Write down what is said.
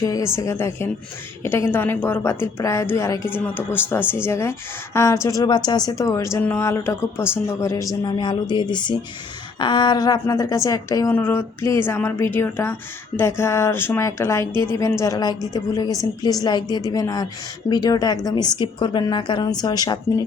হয়ে গেছে দেখেন, এটা কিন্তু অনেক বড় পাতিল, প্রায় 2-2.5 কেজির মতো গোস্ত আছে এই জায়গায়। আর ছোটো বাচ্চা আছে তো, এর জন্য আলুটা খুব পছন্দ করে, এর জন্য আমি আলু দিয়ে দিছি। আর আপনাদের কাছে একটাই অনুরোধ, প্লিজ আমার ভিডিওটা দেখার সময় একটা লাইক দিয়ে দিবেন। যারা লাইক দিতে ভুলে গেছেন প্লিজ লাইক দিয়ে দিবেন। আর ভিডিওটা একদম স্কিপ করবেন না, কারণ 6-7 মিনিট।